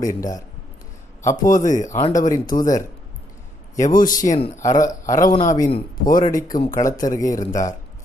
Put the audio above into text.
என்றார். அப்போது ஆண்டவரின் தூதர் எபூசியன் அரவுனாவின் போரடிக்கும் களத்தருகே இருந்தார்.